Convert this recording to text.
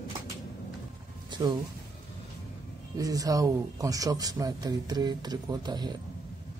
So this is how I construct my 33 3/4 here.